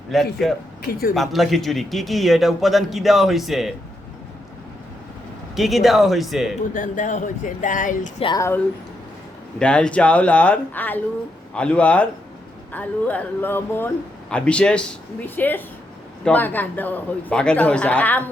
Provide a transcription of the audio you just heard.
লেটকা। খিচুড়ি। পাতলা খিচুড়ি। কি কি এটা উপাদান কি দেওয়া হয়েছে? কি কি দেওয়া হয়েছে? উপাদান দেওয়া হয়েছে ডাল, চাউল। ডাল, চাউল আর? আলু। আলু আর? আলু আর লবণ। আর বিশেষ? বিশেষ টক। বাগার দেওয়া হয়েছে। বাগার দেওয়া হয়েছে। আম।